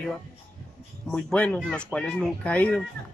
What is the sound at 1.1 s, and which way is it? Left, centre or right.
Speech, centre.